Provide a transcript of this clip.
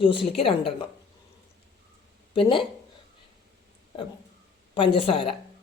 ജ്യൂസിലേക്ക് രണ്ടെണ്ണം. പിന്നെ പഞ്ചസാര.